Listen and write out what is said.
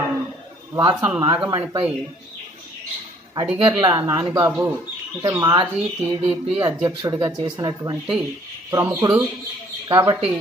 వాసం నాగమణిపై అడిగర్ల నానిబాబు అంటే మాజీ టీడీపీ అధ్యక్షుడిగా చేసినటువంటి ప్రముఖుడు కాబట్టి.